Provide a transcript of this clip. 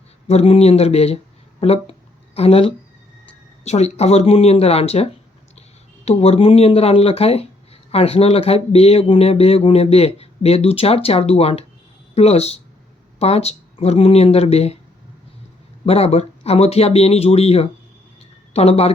વર્ગમૂળની અંદર 2 છે. મતલબ આના, સોરી, આ વર્ગમૂળની અંદર 8 છે, તો વર્ગમૂળની અંદર 8 લખાય, 8ને લખાય 2 ગુણ્યા 2 ગુણ્યા 2, 2 દુ 4, 4 દુ 8, પ્લસ 5 વર્ગમૂળની અંદર 2 બરાબર. આમાંથી આ બેની જોડી છે, તો આને બાર.